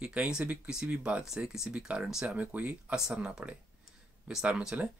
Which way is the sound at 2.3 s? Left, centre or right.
Right.